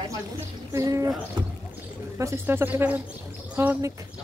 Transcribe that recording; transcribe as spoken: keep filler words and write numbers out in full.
Hier. Was ist das again? Honig.